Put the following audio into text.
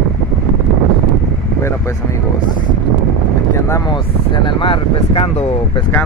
Bueno, pues amigos, aquí andamos en el mar pescando.